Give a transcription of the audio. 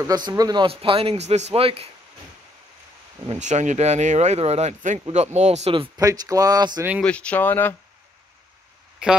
We've got some really nice paintings this week. I haven't shown you down here either, I don't think. We've got more sort of peach glass and English china.